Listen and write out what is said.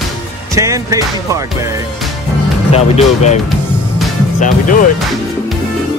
10 Paisley Park bags. That's how we do it, baby. That's how we do it.